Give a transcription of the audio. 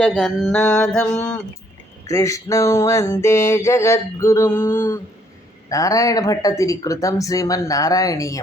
జగన్నాథం కృష్ణం వందే జగద్గురుం. నారాయణ భట్టతిరి కృతం శ్రీమన్నారాయణీయం.